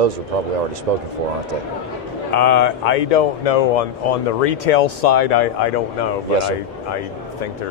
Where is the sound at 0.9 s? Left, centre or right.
Right.